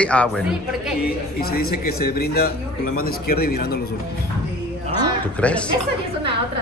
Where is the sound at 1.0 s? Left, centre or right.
Left.